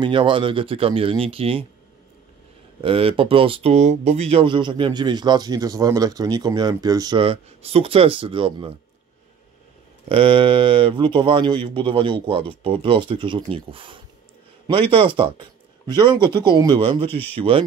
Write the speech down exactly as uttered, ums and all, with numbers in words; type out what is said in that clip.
Wymieniała energetyka mierniki. E, po prostu, bo widział, że już jak miałem dziewięć lat, się interesowałem elektroniką, miałem pierwsze sukcesy drobne. E, w lutowaniu i w budowaniu układów prostych przerzutników. No i teraz tak. Wziąłem go, tylko umyłem, wyczyściłem.